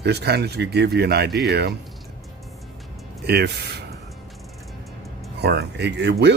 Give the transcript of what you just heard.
This kind of could give you an idea if, or it will